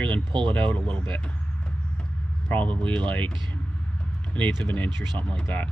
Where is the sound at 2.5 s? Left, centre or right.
Left.